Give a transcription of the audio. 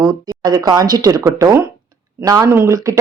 ஊற்றி அது காஞ்சிட்டு இருக்கட்டும். நான் உங்கள்கிட்ட.